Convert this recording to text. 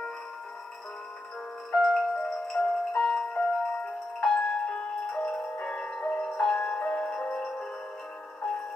(no speech)